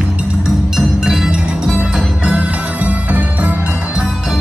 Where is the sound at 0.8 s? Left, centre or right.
Centre.